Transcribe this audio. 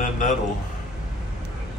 Nuttall.